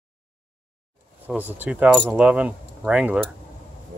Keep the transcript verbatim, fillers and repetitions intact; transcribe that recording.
So it's a two thousand eleven Wrangler.